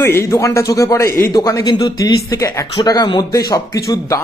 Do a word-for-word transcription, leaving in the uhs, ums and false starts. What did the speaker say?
এই দোকানটা চোখে পড়ে। এই দোকানে কিন্তু তিরিশ থেকে একশো টাকার মধ্যেই সবকিছুর দাম।